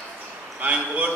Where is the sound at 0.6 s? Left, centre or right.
Right.